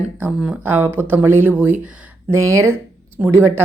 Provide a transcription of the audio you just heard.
പുത്തൻപള്ളിയിൽ പോയി നേരെ മുടി വെട്ടാൻ.